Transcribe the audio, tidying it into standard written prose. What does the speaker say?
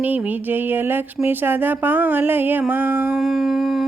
విజయలక్ష్మి సదా పాలయ మాం.